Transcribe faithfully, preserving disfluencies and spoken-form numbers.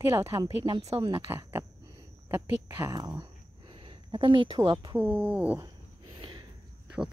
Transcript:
ที่เราทำพริกน้ำส้มนะคะกับ กับพริกขาว แล้วก็มีถั่วพู ถั่ว